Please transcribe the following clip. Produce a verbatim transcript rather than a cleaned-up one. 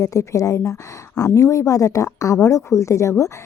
যাতে ফেরায় না। আমি ওই বাধাটা আবারও খুলতে যাব।